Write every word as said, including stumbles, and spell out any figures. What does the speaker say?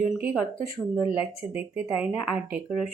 দুজনকেই কত সুন্দর লাগছে দেখতে, তাই না? আর ডেকোরেশন।